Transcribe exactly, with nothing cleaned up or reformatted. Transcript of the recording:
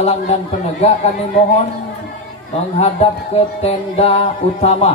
Dan penegak kami mohon menghadap ke tenda utama.